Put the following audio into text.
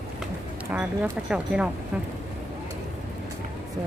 ท่าเรือเขาเจ้าพี่น้อง สว